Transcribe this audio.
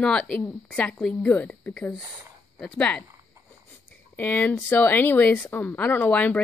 Not exactly good, because that's bad. And so anyways, I don't know why I'm breaking.